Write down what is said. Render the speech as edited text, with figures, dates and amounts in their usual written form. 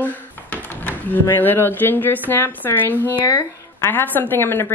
My little ginger snaps are in here. I have something I'm gonna bring.